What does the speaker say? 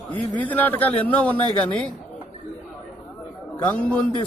ఈ వీధి నాటకాలు ఎన్నో ఉన్నాయి కానీ కంగుంది